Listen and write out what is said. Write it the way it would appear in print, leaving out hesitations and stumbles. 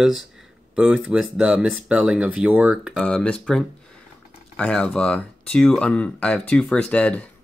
Both with the misspelling of York misprint. I have two first ed.